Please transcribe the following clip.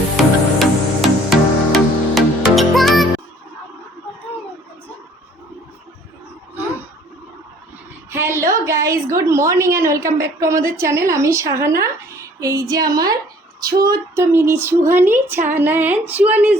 Hello guys, good morning and welcome back to আমাদের channel. আমি শাহানা। এই যে আমার ছোট্ট mini Suhani, Shahana and Suhani.